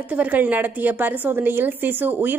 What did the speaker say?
மருத்துவர்கள் நடத்திய பரிசோதனையில் சிசு உயிர்.